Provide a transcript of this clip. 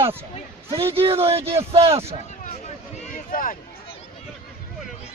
Саша! В середину иди, Саша!